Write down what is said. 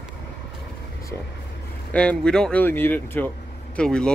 So, and we don't really need it until we load.